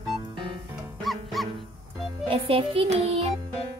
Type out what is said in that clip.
Et c'est fini.